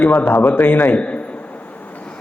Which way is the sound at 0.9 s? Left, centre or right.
Left.